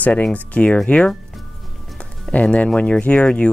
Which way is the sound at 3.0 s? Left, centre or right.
Left.